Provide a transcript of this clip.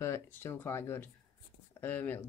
But it's still quite good. It'll